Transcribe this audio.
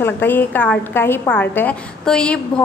लगता है, ये एक आर्ट का ही पार्ट है। तो ये बहुत।